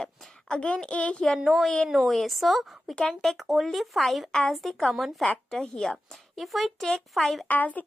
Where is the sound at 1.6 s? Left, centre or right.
Left.